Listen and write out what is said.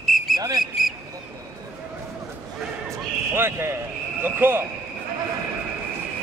やめ。構えて、続行。